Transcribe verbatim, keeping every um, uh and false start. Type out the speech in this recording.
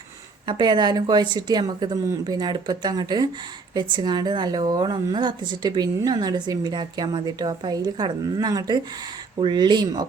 അപ്പോൾ ഏതായാലും കുഴച്ചിട്ട് നമുക്കിത് പിന്നെ അടുപ്പത്ത് അങ്ങോട്ട് വെച്ചുങ്ങാണ്ട് നല്ലോണം ഒന്ന് കത്തിച്ചിട്ട് പിന്നെ ഒന്നങ്ങോട്ട് സിമ്മിലാക്കിയാൽ മതി കേട്ടോ. അപ്പോൾ അതിൽ കടന്നങ്ങോട്ട് ഉള്ളിയും.